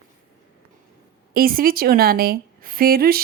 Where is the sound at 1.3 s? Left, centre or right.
Right.